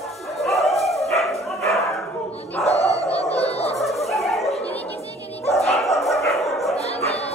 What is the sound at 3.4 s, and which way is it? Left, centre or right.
Fowl, left.